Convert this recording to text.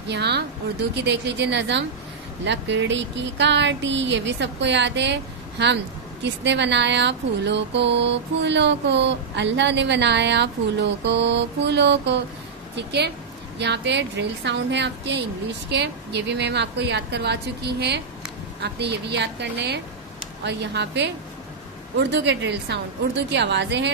यहाँ उर्दू की देख लीजिए नज़म, लकड़ी की काठी, ये भी सबको याद है। हम किसने बनाया फूलों को, फूलों को, अल्लाह ने बनाया फूलों को, फूलों को। ठीक है, यहाँ पे ड्रिल साउंड है आपके इंग्लिश के, ये भी मैम आपको याद करवा चुकी हैं, आपने ये भी याद करने हैं। और यहाँ पे उर्दू के ड्रिल साउंड, उर्दू की आवाज़ें हैं।